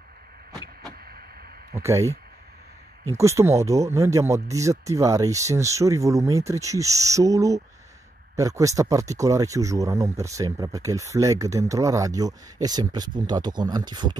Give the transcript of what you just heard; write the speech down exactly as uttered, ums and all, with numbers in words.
Ok? In questo modo noi andiamo a disattivare i sensori volumetrici solo per questa particolare chiusura, non per sempre, perché il flag dentro la radio è sempre spuntato con antifurto.